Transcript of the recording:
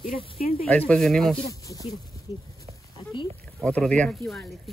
Mira, siente. Ahí después venimos. Aquí, aquí, aquí. Aquí. Otro día. Aquí vale.